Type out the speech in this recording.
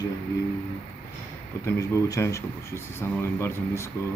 I potem już było ciężko, bo wszyscy stanęli bardzo nisko.